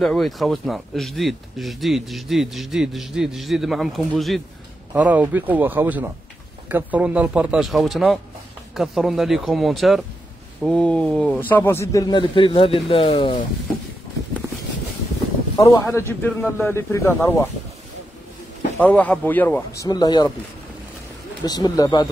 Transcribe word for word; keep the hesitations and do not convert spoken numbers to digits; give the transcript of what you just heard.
العويد خوتنا، جديد جديد جديد جديد جديد جديد مع عمكم بوزيد، راهو بقوة خوتنا. كثروا لنا ال partage خوتنا، كثروا لنا les commentaires و ça va. زيد دير لنا les prix هذه. أرواح أنا جيب دير لنا les prix لنا. أرواح أرواح أبوي أرواح. بسم الله يا ربي، بسم الله. بعد.